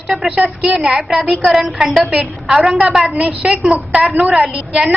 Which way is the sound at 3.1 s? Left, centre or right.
Right.